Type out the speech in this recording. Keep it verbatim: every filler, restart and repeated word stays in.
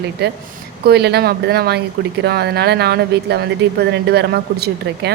சொல்லிட்டு கோயிலெல்லாம் அப்படி தானே வாங்கி குடிக்கிறோம். அதனால் நானும் வீட்டில் வந்துட்டு இப்போ ரெண்டு வாரமாக குடிச்சிட்ருக்கேன்.